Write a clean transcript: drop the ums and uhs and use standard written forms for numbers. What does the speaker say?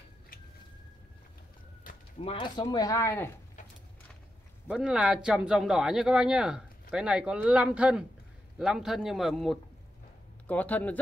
Mã số 12 này. Vẫn là trầm rồng đỏ nha các bác nhá. Cái này có 5 thân. 5 thân nhưng mà một có thân.